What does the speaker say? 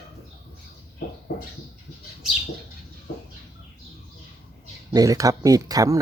นี่เลยครับมีดแคมป์